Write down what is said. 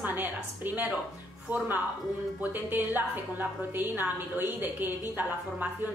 Maneras. Primero, forma un potente enlace con la proteína amiloide que evita la formación